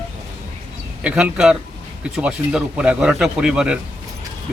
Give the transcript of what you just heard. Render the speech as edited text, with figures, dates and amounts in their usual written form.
এখানকার কিছু বাসিন্দার উপর 11টা পরিবারের।